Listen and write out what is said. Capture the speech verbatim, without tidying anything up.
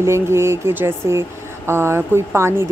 मिलेंगे कि जैसे आ, कोई पानी।